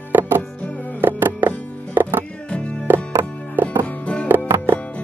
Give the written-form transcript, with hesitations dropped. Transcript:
(no speech)